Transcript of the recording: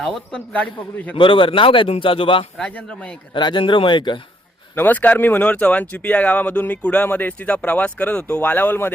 धावत पण गाडी पकडू शकतो. बरोबर. नाव काय तुमचं आजोबा? राजेंद्र मयेकर. राजेंद्र मयेकर. नमस्कार, मी मनोहर चव्हाण. चिपी या गावामधून मी कुडाळमध्ये एसटीचा प्रवास करत होतो. वालावलमध्ये.